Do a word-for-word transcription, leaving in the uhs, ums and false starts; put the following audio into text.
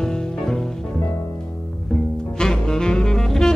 (no speech)